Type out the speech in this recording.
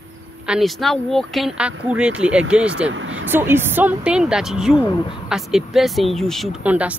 And it's not working accurately against them. So it's something that you as a person, you should understand.